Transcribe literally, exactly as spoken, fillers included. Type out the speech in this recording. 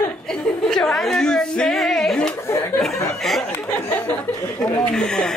Joanna Renee. Oh my.